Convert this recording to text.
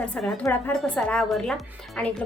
तर सगळा थोडाफार पसारा आवरला आणि इकडं.